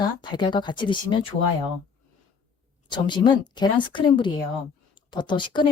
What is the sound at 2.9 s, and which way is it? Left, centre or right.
Speech, centre.